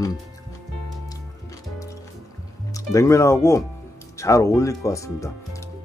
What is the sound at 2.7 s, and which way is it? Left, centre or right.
Speech, centre.